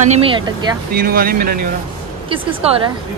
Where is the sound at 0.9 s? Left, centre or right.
Right.